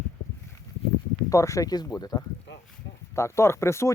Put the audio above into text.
Торг ще якийсь буде, так? Так, торг присутній.